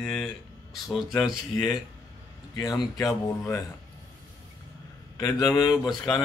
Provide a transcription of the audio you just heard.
ये सोचना चाहिए कि हम क्या बोल रहे हैं। कई दफे बचकाने।